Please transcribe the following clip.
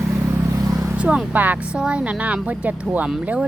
ช่วงปากซอยน่ะน้ำเพิ่นจะท่วมเ